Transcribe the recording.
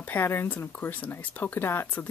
Patterns, and of course a nice polka dot. So